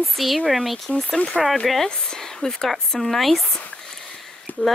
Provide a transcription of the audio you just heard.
See, we're making some progress. We've got some nice,